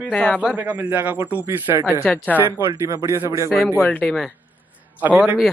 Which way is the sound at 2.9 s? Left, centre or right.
Right.